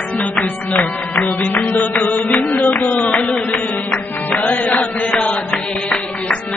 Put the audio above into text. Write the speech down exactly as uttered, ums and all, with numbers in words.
কৃষ্ণ গোবিন্দ গোবিন্দ বল রে। জয় রাধে রাধে। কৃষ্ণ।